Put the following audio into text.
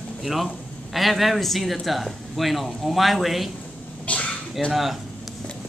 You know, I have everything that going on my way, and.